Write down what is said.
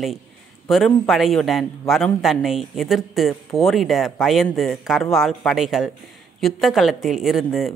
பெரும் படையுடன் வரும் தன்னை எதிர்த்து போரிட பயந்து கர்வால் படைகள் யுத்த களத்தில் இருந்து